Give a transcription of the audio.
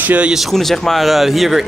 Je je schoenen zeg maar hier weer